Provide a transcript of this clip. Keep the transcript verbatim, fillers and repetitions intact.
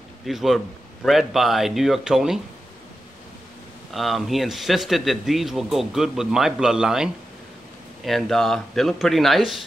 These were bred by New York Tony. Um, he insisted that these will go good with my bloodline, and uh, they look pretty nice.